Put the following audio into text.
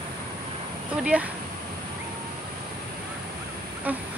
Tuh dia.